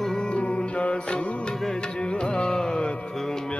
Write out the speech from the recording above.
ના સૂરજ.